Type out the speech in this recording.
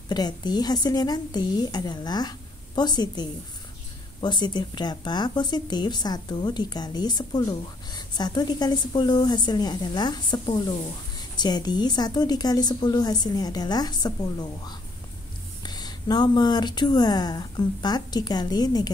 Berarti hasilnya nanti adalah positif. Positif berapa? Positif 1 dikali 10. 1 dikali 10 hasilnya adalah 10. Jadi 1 dikali 10 hasilnya adalah 10. Nomor 2, 4 dikali